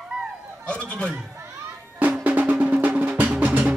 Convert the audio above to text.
Aurutu mai.